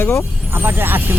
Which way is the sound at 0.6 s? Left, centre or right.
Right.